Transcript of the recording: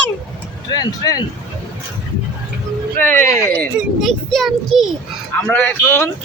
Train train train. দেখছি আমি কি। আমরা এখন।